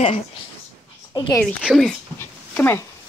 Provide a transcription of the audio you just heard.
Hey, Kaylee, come here. Come here.